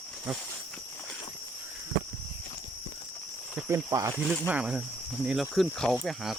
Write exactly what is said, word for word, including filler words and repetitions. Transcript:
ครับ จะเป็นป่าที่ลึกมากนะวันนี้เราขึ้นเขาไปหา